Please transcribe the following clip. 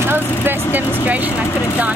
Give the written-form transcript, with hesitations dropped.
That was the best demonstration I could have done.